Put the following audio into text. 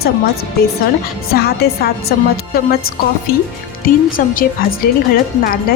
चम्मच बेसन, 6 ते 7 चम्मच कॉफी, 3 चमचे भाजलेली हळद, नारळाची.